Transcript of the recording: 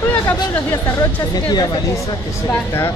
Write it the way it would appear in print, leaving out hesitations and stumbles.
Voy a cambiar unos días a Rocha, así que ir a Baliza, que sé que está.